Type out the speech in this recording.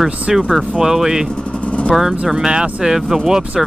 Super flowy. Berms are massive. The whoops are